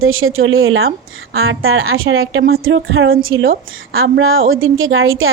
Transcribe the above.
উদ্দেশ্যে চলে এলাম। আর তার আসার একটা মাত্র কারণ ছিল, আমরা ওই দিনকে গাড়িতে।